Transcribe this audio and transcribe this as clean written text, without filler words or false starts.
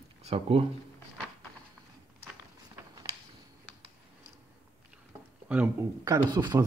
Sacou? Olha, cara, eu sou fã.